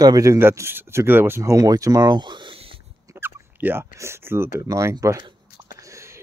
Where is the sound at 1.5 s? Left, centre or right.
Right.